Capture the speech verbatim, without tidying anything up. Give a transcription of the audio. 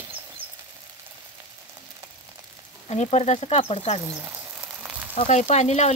आणि परत असं कापड काढून घ्यायचं. हो, काही पाणी लावलं.